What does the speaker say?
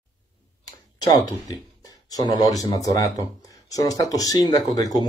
Ciao a tutti, sono Loris Mazzorato, sono stato sindaco del comune